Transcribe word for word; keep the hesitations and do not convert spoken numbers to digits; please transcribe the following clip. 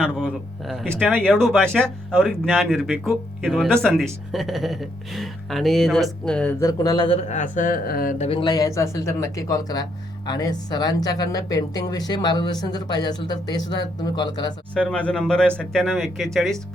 ಮಾಡ್ಬೋದು. ಹಾ. ಇಷ್ಟೇನ ಎರಡು ಭಾಷೆ ಅವ್ರಿಗೆ ಜ್ಞಾನ ಇರಬೇಕು. ಇದು ಒಂದು ಸಂದೇಶ. आणि जर जर कुणाला जर असं डबिंगला यायचं असेल तर नक्की कॉल करा आणि सरांच्याकडनं पेंटिंग विषयी मार्गदर्शन जर पाहिजे असेल तर ते सुद्धा तुम्ही कॉल करा. ಸರ್, माझा ನಂಬರ್ आहे सत्त्याण्णव एक्केचाळीस.